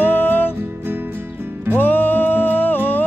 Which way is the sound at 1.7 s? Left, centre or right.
Left.